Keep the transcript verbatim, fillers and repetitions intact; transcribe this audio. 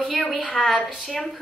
Here we have shampoo.